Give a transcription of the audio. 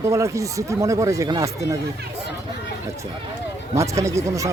ছোটবেলার কিছু স্মৃতি মনে পড়ে যেখানে আসতে নাকি? আচ্ছা, মাঝখানে কি কোনো সময়?